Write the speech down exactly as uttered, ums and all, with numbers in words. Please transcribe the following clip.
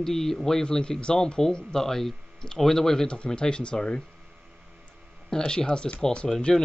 The Wavelink example that I, or in the Wavelink documentation, sorry, it actually has this password. And during